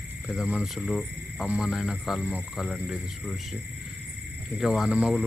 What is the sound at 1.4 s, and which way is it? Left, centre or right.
Speech, centre.